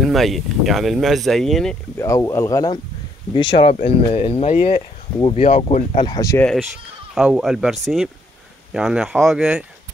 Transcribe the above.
المية، يعني المعز زيني أو الغنم بيشرب المية وبياكل الحشائش أو البرسيم، يعني حاجة.